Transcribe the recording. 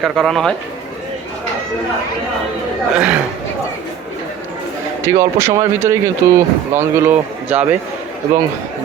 করানো হয়। ঠিক অল্প সময়ের ভিতরেই কিন্তু লঞ্চগুলো যাবে এবং।